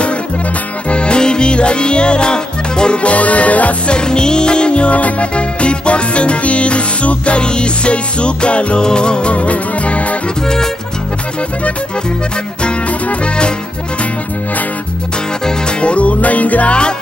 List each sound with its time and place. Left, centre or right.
0.8 s music: left
3.9 s music: left
9.3 s music: left
10.4 s music: centre
15.8 s music: left